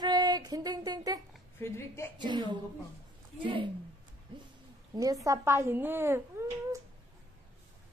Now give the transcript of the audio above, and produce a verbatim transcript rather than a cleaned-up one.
Frederick, hin ting ting ting. Frederick te. Ni sapa hini.